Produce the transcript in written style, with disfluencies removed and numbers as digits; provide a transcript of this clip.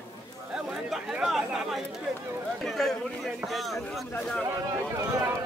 Ẹ wọ ẹ bá àgbà máa yẹ gbé ni o.